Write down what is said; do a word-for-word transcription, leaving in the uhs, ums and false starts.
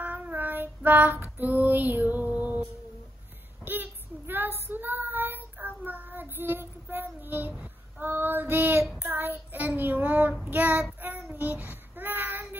Right back to you. It's just like a magic penny. Hold it tight and you won't get any. Land.